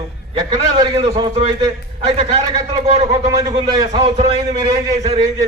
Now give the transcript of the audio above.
ఎక్కడైనా జరిగిందో సంవత్సరం అయితే కార్యకర్తలు కూడా కొంతమందికి ఉందా, సంవత్సరం అయింది మీరు ఏం చేశారు ఏం చేశారు.